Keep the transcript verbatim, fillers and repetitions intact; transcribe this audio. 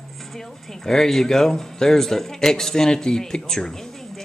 There you go. There's the Xfinity picture.